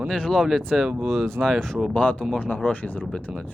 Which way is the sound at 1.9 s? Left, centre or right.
Left.